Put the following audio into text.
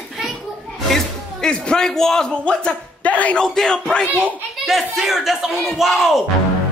It's prank wars, but what the? That ain't no damn prank war. That's serious. That's on the wall.